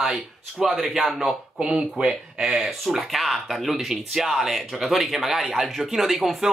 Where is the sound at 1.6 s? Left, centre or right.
Centre.